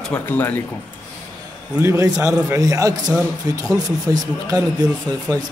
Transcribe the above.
تبارك الله عليكم. واللي بغى يتعرف عليه أكثر فيدخل في الفيسبوك، القناة ديالو في الفيسبوك.